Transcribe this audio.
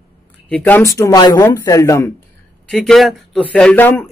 He comes to my home seldom, ठीक है। तो सेल्डम।